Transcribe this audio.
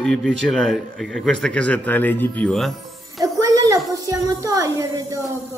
Gli piacerà a questa casetta a lei di più, eh? E quella la possiamo togliere dopo.